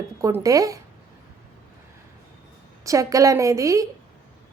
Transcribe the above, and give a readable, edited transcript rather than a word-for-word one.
కలుపుకుంటే చెక్కలు అనేది.